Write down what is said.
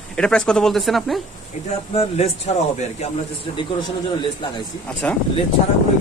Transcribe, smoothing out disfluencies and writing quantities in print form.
এটা প্রাইস কত বলতেছেন আপনি? এটা আপনার লেস ছাড়া হবে আর কি, আমরা জাস্ট ডেকোরেশনের জন্য লেস লাগাইছি। আচ্ছা, লেস ছাড়া।